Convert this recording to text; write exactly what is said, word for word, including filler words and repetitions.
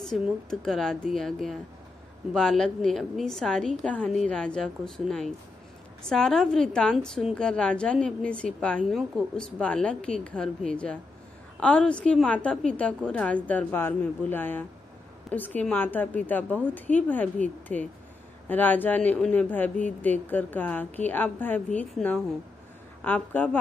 से मुक्त करा दिया गया। बालक ने अपनी सारी कहानी राजा को सुनाई। सारा वृतांत सुनकर राजा ने अपने सिपाहियों को उस बालक के घर भेजा और उसके माता पिता को राज दरबार में बुलाया। उसके माता पिता बहुत ही भयभीत थे। राजा ने उन्हें भयभीत देखकर कहा कि आप भयभीत न हो, आपका।